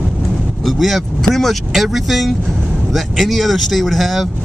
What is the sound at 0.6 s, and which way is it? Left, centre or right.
Speech, centre.